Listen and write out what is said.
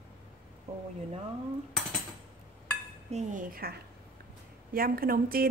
โออยู่เนาะ นี่ค่ะ ยำขนมจีน